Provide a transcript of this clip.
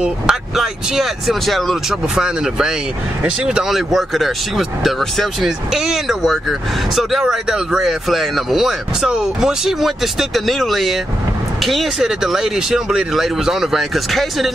She had a little trouble finding the vein, and she was the only worker there. She was the receptionist and the worker. So that right there was red flag number one. So when she went to stick the needle in, Ken said that the lady, she don't believe the lady was on the vein because Kason didn't.